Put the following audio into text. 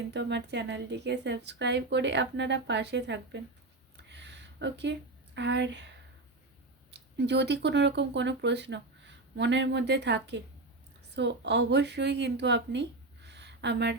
কিন্তু আমার চ্যানেলটিকে সাবস্ক্রাইব করে আপনারা পাশে থাকবেন। ওকে, আর যদি কোনো রকম কোনো প্রশ্ন মনের মধ্যে থাকে, সো অবশ্যই কিন্তু আপনি আমার